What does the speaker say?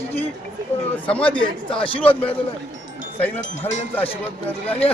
जी समाधी आहे तिचा आशीर्वाद मिळालेला आहे, साईनाथ महाराजांचा आशीर्वाद मिळालेला आहे आणि.